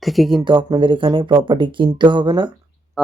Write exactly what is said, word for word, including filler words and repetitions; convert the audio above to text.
থেকে কিন্তু আপনাদের এখানে প্রপার্টি কিনতে হবে না।